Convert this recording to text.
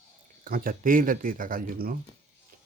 Kancha te la te ta ka jumno.